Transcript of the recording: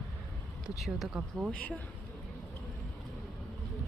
Тут ще така площа.